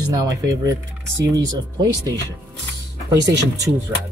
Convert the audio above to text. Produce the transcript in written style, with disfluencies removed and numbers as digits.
Is now my favorite series of PlayStations. PlayStation 2s rather.